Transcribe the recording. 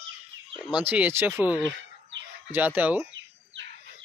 మంచి హెచ్ఎఫ్ జాతి ఆవు.